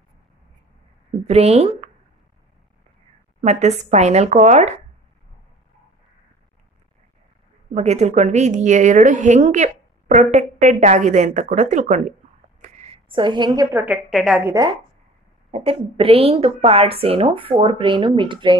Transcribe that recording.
Brain ಮತ್ತು spinal cord ಬಗ್ಗೆ ತಿಳ್ಕೊಂಡ್ವಿ. ಇದು ಎರಡು ಹೆಂಗೆ ಪ್ರೊಟೆಕ್ಟೆಡ್ ಆಗಿದೆ ಅಂತ ಕೂಡ ತಿಳ್ಕೊಂಡ್ವಿ. ಸೊ ಹೆಂಗೆ ಪ್ರೊಟೆಕ್ಟೆಡ್ ಆಗಿದೆ ಮತ್ತು ಬ್ರೈನ್ದು ಪಾರ್ಟ್ಸ್ ಏನು, fore brain, mid brain.